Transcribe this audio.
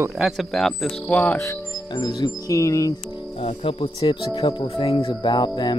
That's about the squash and the zucchinis. A couple tips, a couple things about them.